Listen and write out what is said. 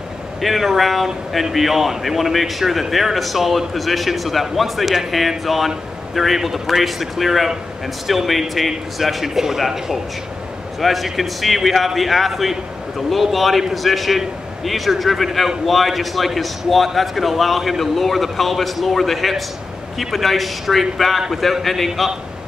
In and around and beyond. They want to make sure that they're in a solid position so that once they get hands on, they're able to brace the clear out and still maintain possession for that poach. So as you can see, we have the athlete with a low body position. Knees are driven out wide, just like his squat. That's going to allow him to lower the pelvis, lower the hips, keep a nice straight back without ending up